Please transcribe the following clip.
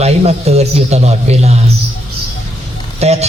ไหลมาเกิดอยู่ตลอดเวลา แต่